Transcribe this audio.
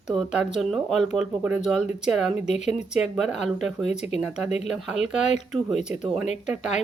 তো তার জন্য অল্প অল্প করে জল দিচ্ছি। আর আমি দেখে নিচ্ছি একবার আলুটা হয়েছে কিনা, তা দেখলাম হালকা একটু হয়েছে। তো অনেকটা টাইম।